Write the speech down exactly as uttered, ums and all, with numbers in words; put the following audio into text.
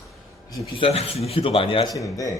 사실 비싼 일도 많이 하시는데.